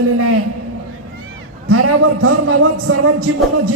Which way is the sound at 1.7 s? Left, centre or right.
Right.